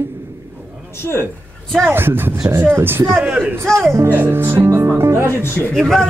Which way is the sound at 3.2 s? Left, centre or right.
Centre.